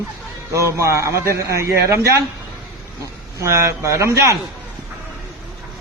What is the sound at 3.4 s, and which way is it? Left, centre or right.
Speech, right.